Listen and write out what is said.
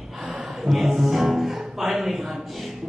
Yes, finally, Hunch.